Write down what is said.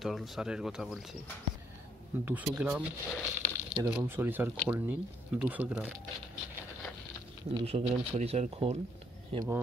তরল সারের কথা বলছি। 200 গ্রাম এরকম সরিষার খোল নিন, 200 গ্রাম, 200 গ্রাম সরিষার খোল এবং।